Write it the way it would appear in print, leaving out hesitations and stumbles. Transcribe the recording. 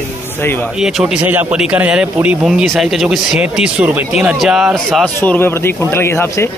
सही बात। ये छोटी साइज आपको दिखाने जा रहे हैं पूरी भूंगी साइज का, जो कि 3700 रुपये, 3700 रुपये प्रति क्विंटल के हिसाब से।